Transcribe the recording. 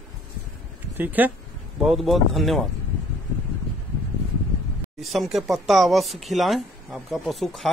ठीक है, बहुत बहुत धन्यवाद। शीशम के पत्ता अवश्य खिलाएं, आपका पशु खा।